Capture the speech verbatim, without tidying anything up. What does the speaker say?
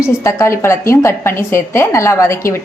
Size தக்காளி பழத்தையும் cut பண்ணி சேர்த்து நல்லா வதக்கி விட்டு.